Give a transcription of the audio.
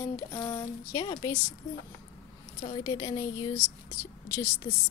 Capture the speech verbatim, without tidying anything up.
And um, yeah, basically that's all I did. And I used just this.